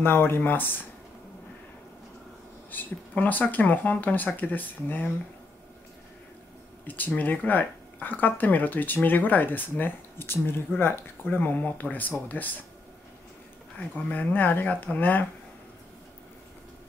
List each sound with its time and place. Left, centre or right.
0.0 s speech: left
2.7 s speech: left
6.9 s speech: left
13.7 s speech: left